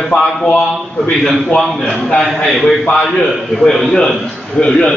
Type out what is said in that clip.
发光，会变成光能，但它也会发热，也会有热能，也会有热。